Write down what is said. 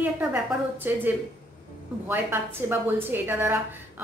একটা ব্যাপার হচ্ছে যে ভয় পাচ্ছে বা বলছে এটা দ্বারা।